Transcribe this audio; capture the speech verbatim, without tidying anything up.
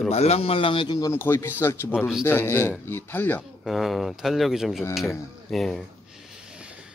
말랑말랑해진 거는 거의 비쌀지 모르는데, 비슷한데. 예, 이 탄력. 어, 탄력이 좀 좋게. 예.